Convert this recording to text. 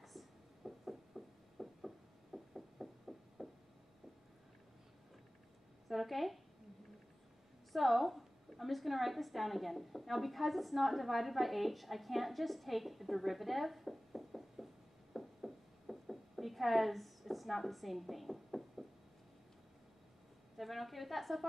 Is that okay? So I'm just going to write this down again. Now, because it's not divided by h, I can't just take the derivative because it's not the same thing. Is everyone okay with that so far?